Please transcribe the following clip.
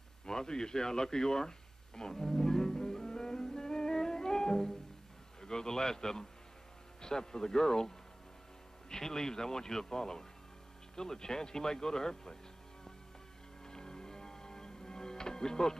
Martha, you see how lucky you are? Come on. There goes the last of them. Except for the girl. When she leaves, I want you to follow her. There's still a chance he might go to her place. We supposed to